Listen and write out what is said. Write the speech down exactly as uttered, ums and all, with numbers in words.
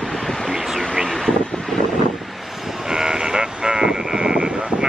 Let me zoom in.